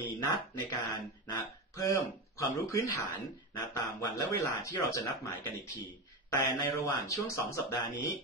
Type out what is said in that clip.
นัดในการนะเพิ่มความรู้พื้นฐานนะตามวันและเวลาที่เราจะนัดหมายกันอีกที แต่ในระหว่างช่วง 2 สัปดาห์นี้